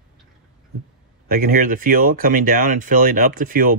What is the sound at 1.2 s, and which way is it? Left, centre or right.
Speech, right.